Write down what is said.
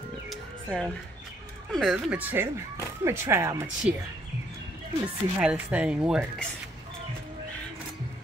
So let me try out my chair. Let me see how this thing works.